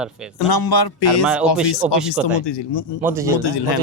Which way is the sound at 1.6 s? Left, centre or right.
Left.